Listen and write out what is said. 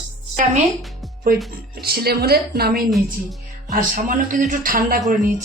আমি ওই শিলের মধ্যে নামিয়ে নিয়েছি, আর সামান্য কিন্তু একটু ঠান্ডা করে নিয়েছি।